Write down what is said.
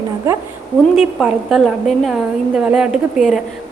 உந்தி பறத்தல் அப்படின்னு இந்த விளையாட்டுக்கு பேர்.